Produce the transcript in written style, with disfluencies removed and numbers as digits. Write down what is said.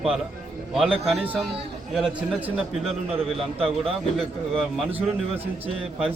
వాళ్ళ కనీసం ఇలా చిన్న చిన్న పిల్లలు ఉన్నారు. వీళ్ళంతా కూడా వీళ్ళ మనుషులు నివసించే పరిస్థితి.